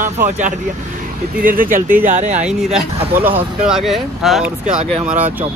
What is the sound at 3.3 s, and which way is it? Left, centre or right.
Speech, centre.